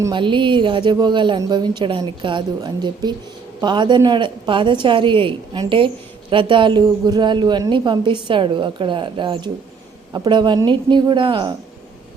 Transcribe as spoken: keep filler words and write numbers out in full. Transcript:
మళ్ళీ రాజభోగాలు అనుభవించడానికి కాదు అని చెప్పి పాదనడ పాదచారి అయి, అంటే రథాలు గుర్రాలు అన్నీ పంపిస్తాడు అక్కడ రాజు. అప్పుడు అవన్నిటినీ కూడా.